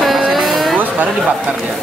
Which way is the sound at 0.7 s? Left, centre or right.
Right.